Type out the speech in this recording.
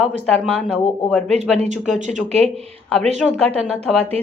વિસ્તારમાં નવો ઓવરબ્રિજ બની ચૂક્યો છે. જોકે આ બ્રિજનું ઉદ્ઘાટન ન થવાથી.